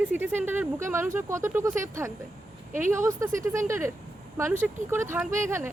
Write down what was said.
City সেন্টারের বুকে মানুষের কতটুকু সেফ থাকবে? এই অবস্থা সিটি সেন্টারের মানুষের কি করে থাকবে এখানে?